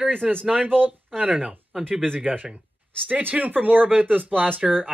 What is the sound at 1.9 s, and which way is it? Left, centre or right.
Speech, centre.